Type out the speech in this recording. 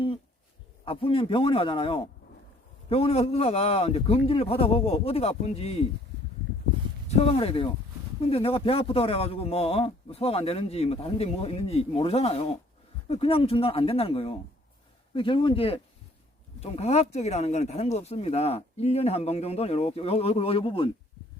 아프면 병원에 가잖아요. 병원에 가서 의사가 이제 검진을 받아보고 어디가 아픈지 처방을 해야 돼요. 근데 내가 배 아프다 그래가지고 뭐 소화가 안 되는지 뭐 다른 데 뭐 있는지 모르잖아요. 그냥 준다는 안 된다는 거예요. 결국은 이제 좀 과학적이라는 거는 다른 거 없습니다. 1년에 한 번 정도는 요렇게 요 부분.